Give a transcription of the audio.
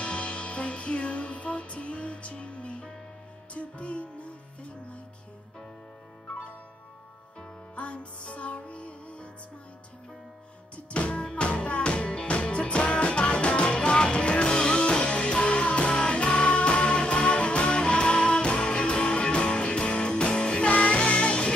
Thank you for teaching me to be nothing like you. I'm sorry it's my turn to turn my back, to turn my back on you. La, la, la, la, la, la. Thank